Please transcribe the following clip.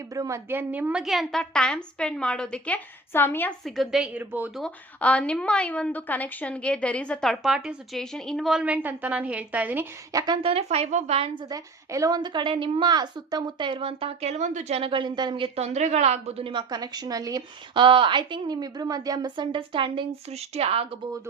ಇಬ್ರು ಮಧ್ಯೆ ನಿಮಗೆ ಅಂತ ಟೈಮ್ ಸ್ಪೆಂಡ್ ಮಾಡೋದಕ್ಕೆ ಸಮಯ ಸಿಗದೇ ಇರ್ಬೋದು. ನಿಮ್ಮ ಈ ಒಂದು ಕನೆಕ್ಷನ್ಗೆ there is a third party situation involvement ಅಂತ ನಾನು ಹೇಳ್ತಾ ಇದ್ದೀನಿ. ಯಾಕಂತಂದ್ರೆ five of wands ಇದೆ. ಎಲ್ಲೋ ಒಂದು ಕಡೆ ನಿಮ್ಮ ಸುತ್ತಮುತ್ತ ಇರುವಂತಹ ಕೆಲವೊಂದು ಜನಗಳಿಂದ ನಿಮಗೆ ತೊಂದರೆಗಳಾಗ್ಬೋದು ನಿಮ್ಮ ಕನೆಕ್ಷನ್ ಅಲ್ಲಿ. I think ನಿಮ್ಮಿಬ್ರು ಮಧ್ಯ ಮಿಸ್ಅಂಡರ್ಸ್ಟ್ಯಾಂಡಿಂಗ್ ಸೃಷ್ಟಿ ಆಗಬಹುದು.